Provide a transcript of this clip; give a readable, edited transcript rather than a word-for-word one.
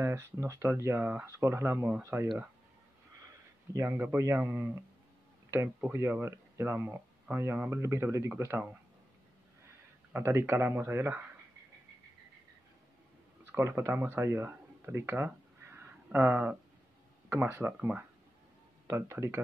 Nostalgia sekolah lama saya yang gapo, yang tempoh dia lama, yang lebih daripada 13 tahun. Tadika lama saya lah. Sekolah pertama saya, tadika Kemas lah, Kemas. Tadika.